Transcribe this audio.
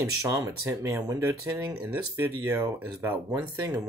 I'm Sean with Tintman Window Tinting, and this video is about one thing and